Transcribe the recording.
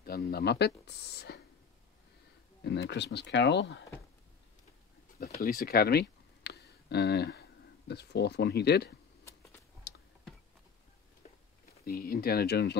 Done the Muppets, and then Christmas Carol, the Police Academy, this fourth one he did, the Indiana Jones.